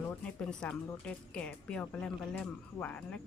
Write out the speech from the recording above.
รสให้เป็นสามรสได้แก่เปรี้ยวปะแล่มปะแล่มหวานและ